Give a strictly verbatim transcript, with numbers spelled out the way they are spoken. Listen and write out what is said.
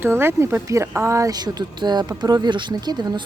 Туалетний папір, а що тут? Е, Паперові рушники дев'яносто.